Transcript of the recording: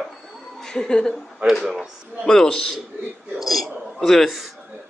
ありがとうございます。もしもし。お疲れです。